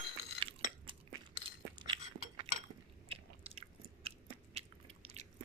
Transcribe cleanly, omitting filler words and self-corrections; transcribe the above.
(no speech)